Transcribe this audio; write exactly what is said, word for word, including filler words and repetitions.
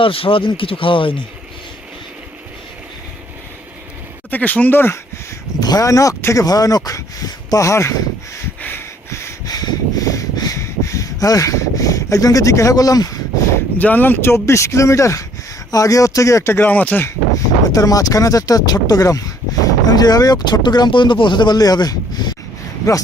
আর সারাদিন কিছু খাওয়া হয়নি। থেকে সুন্দর, ভয়ানক থেকে ভয়ানক পাহাড়। আর একজনকে জিজ্ঞাসা করলাম, জানলাম চব্বিশ কিলোমিটার আগে হচ্ছে গিয়ে একটা গ্রাম আছে, আর তার মাঝখানে আছে একটা ছোট্ট গ্রাম। আমি যেভাবে হোক ছোট্ট গ্রাম পর্যন্ত পৌঁছাতে পারলেই হবে। রাস্তা।